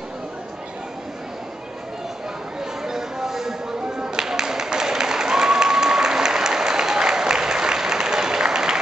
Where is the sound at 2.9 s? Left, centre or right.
Centre.